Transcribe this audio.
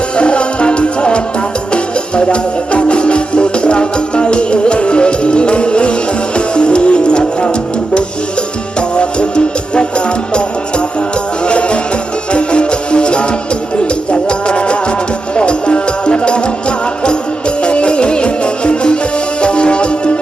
รักกันชอบกันไม่ได้กันบุญเรานั้นไม่มี พี่จะทำบุญ ต่อทุนไว้ตามน้องชาติหน้า ชาตินี้พี่จะลา ก่อนลาและน้องจากคนดี ก่อน